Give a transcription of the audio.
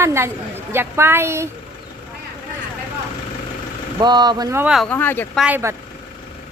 นั่นน่ะอยากไป บ่เพิ่นมาเว้าก็เฮาอยากไปบัด